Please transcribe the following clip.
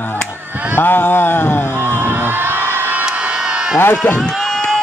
Okay.